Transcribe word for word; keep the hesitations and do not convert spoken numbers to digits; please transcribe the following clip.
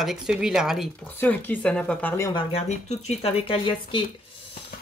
Avec celui-là, allez, pour ceux à qui ça n'a pas parlé, on va regarder tout de suite avec Aliaské.